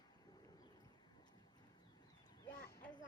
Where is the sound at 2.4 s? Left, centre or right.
Left.